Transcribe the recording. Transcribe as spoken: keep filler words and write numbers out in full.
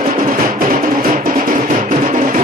(no speech)